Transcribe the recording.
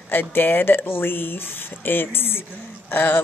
A dead leaf. It's a